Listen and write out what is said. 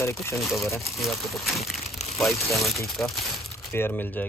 सारे cushion cover है, ये आपको 570 का पेयर मिल जाएगा।